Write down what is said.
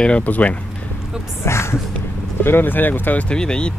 Pero pues bueno. Ups. Espero les haya gustado este videíto.